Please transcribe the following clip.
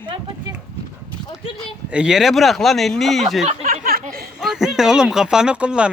Ver pati. Otur de. E yere bırak lan, elini yiyecek. Oğlum kafanı kullan.